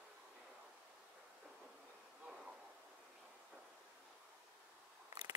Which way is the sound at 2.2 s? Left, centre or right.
Centre.